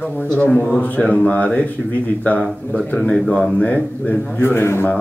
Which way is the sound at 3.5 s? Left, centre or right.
Left.